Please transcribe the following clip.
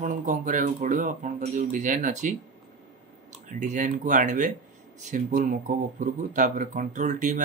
ଆପଣଙ୍କୁ କ'ଣ କରିବାକୁ ପଡ଼ିବ, ଆପଣଙ୍କ ଯେଉଁ ଡିଜାଇନ୍ ଅଛି, ଡିଜାଇନକୁ ଆଣିବେ ସିମ୍ପଲ୍ ମୋକଅପ୍ ଉପରକୁ, ତାପରେ କଣ୍ଟ୍ରୋଲ ଟି।